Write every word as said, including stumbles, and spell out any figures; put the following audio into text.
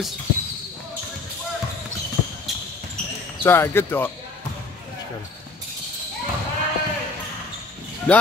It's all right. Good thought.